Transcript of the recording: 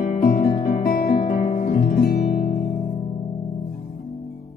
(no speech)